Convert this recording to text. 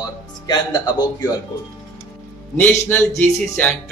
Or scan the above QR code. National JCSAT.